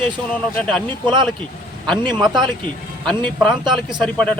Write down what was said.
దేశంలో ఉన్నటువంటి అన్ని కులాలకి, అన్ని మతాలకి, అన్ని ప్రాంతాలకి సరిపడే.